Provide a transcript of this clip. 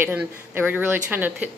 And they were really trying to